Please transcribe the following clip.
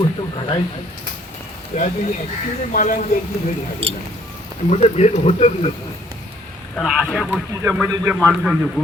गोष्ट घडायची त्या दिवशी ॲक्च्युली मला आणि त्यांची भेट झाली नाही, म्हणजे भेट होतच नसते, कारण अशा गोष्टीच्या मध्ये जे माणूस.